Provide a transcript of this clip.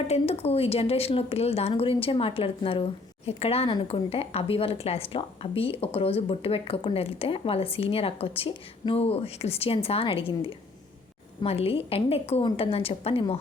But ఎందుకు ఈ జనరేషన్లో పిల్లలు దాని గురించే మాట్లాడుతున్నారు? ఎక్కడా అని అనుకుంటే అభి వాళ్ళ క్లాస్లో అభి ఒకరోజు బొట్టు పెట్టుకోకుండా వెళ్తే వాళ్ళ సీనియర్ అక్క వచ్చి నువ్వు క్రిస్టియన్సా అని అడిగింది. మళ్ళీ ఎండ ఎక్కువ ఉంటుందని చెప్పని.